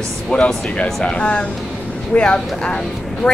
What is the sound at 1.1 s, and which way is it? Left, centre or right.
A woman's voice, centre.